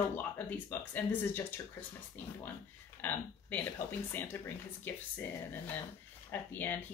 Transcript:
A lot of these books, and this is just her Christmas themed one. They end up helping Santa bring his gifts in, and then at the end he